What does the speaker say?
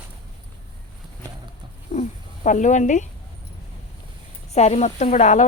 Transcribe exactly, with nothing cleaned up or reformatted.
ఉమ్, పళ్ళు అండి. శారీ మొత్తం కూడా ఆల్.